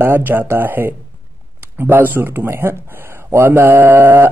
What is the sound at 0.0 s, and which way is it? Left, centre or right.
Speech, right.